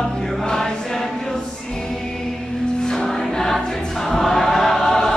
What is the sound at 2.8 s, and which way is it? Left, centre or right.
Music, centre.